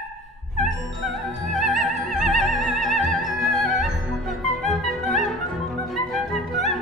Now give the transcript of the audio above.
(no speech)